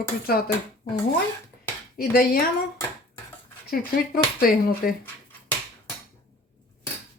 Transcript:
Виключати огонь і даємо чуть-чуть простигнути.